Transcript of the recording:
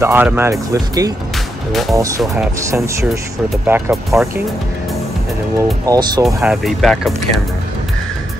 The automatic liftgate. It will also have sensors for the backup parking, and it will also have a backup camera.